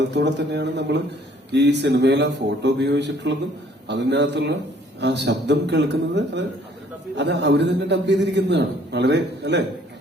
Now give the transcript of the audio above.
ത്തോടെ തന്നെയാണ് നമ്മൾ ഈ സിനിമയിലെ ആ ഫോട്ടോ ഉപയോഗിച്ചിട്ടുള്ളതും അതിനകത്തുള്ള ആ ശബ്ദം കേൾക്കുന്നത് അത് അവര് തന്നെ ഡബ് ചെയ്തിരിക്കുന്നതാണ്. വളരെ അല്ലെ?